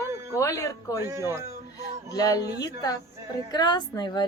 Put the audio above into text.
Колір койот. Для літа прекрасний варіант.